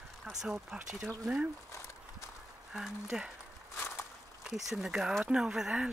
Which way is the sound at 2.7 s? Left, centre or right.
Centre.